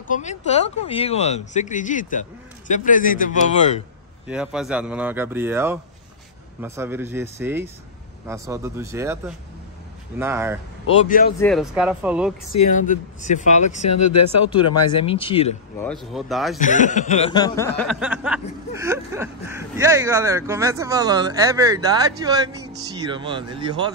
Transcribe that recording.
Comentando comigo, mano. Você acredita? Se apresenta, por favor. E aí, rapaziada, meu nome é Gabriel, na Saveiro G6, na solda do Jetta e na Ar. Ô, Bielzeira, os caras falaram que você anda, você fala que você anda dessa altura, mas é mentira. Lógico, rodagem, né? E aí, galera, começa falando, é verdade ou é mentira, mano? Ele roda